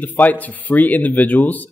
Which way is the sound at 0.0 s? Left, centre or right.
Left.